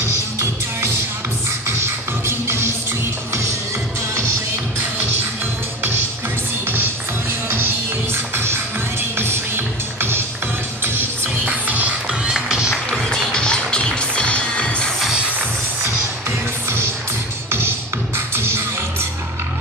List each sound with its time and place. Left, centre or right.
0.0 s music: right
2.2 s music: right
7.4 s music: right
9.9 s music: right
11.4 s music: right
12.1 s music: centre
13.1 s music: centre
15.8 s music: right